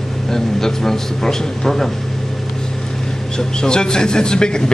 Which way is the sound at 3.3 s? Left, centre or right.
Centre.